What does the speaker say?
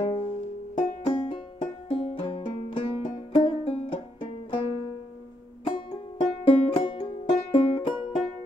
(no speech)